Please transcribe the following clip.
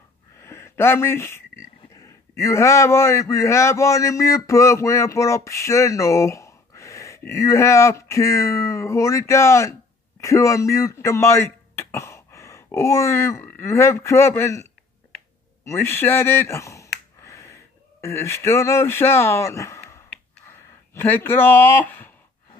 That means if you have on the mute program put up signal, you have to hold it down to unmute the mic. Or if you have trouble, reset it. There's still no sound. Take it off.